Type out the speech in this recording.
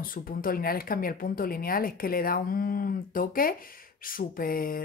Su punto lineal, es que a mí el punto lineal es que le da un toque súper,